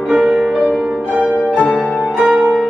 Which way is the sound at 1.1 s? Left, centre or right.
Right.